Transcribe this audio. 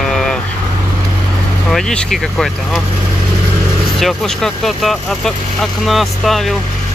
Водички какой-то. О, стеклышко кто-то от окна оставил.